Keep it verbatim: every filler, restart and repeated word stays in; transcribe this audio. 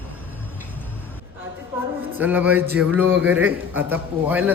चला बाई, जेवलो वगैरे, आता पोहायला.